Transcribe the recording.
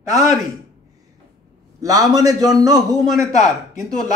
তারই। লা মানে জন্য, হু মানে তার, কিন্তু।